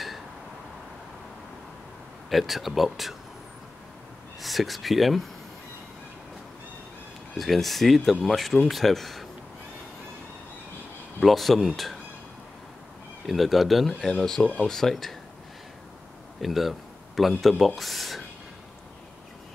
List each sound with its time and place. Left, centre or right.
2.2 s speech: centre
4.4 s speech: centre
7.3 s speech: centre
11.1 s speech: centre
13.3 s speech: centre
14.4 s speech: left
14.7 s speech: centre
16.3 s speech: centre